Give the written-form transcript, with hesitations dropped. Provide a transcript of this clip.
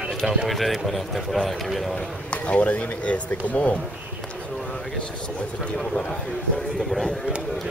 Estamos muy ready para la temporada que viene ahora. Ahora dime, ¿cómo es el tiempo para esta temporada?